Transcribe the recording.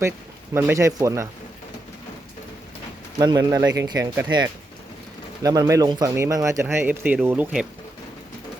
เป๊กมันไม่ใช่ฝนอ่ะ มันเหมือนอะไรแข็งๆกระแทก แล้วมันไม่ลงฝั่งนี้มั่งนะจะให้ FC ดูลูกเห็บ